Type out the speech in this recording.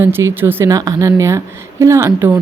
నుంచి చూసిన అనన్య ఇలా అంటూ.